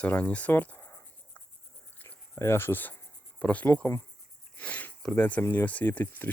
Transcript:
Це ранній сорт. А я щось прослухав. Придеться мені осіяти трішки.